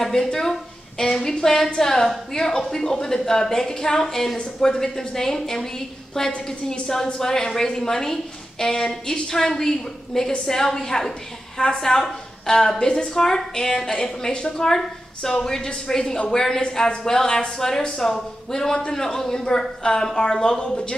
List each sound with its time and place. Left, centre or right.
0.0 s a woman's voice: centre